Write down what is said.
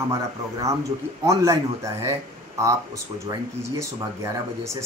हमारा प्रोग्राम जो कि ऑनलाइन होता है, आप उसको ज्वाइन कीजिए। सुबह 11 बजे से।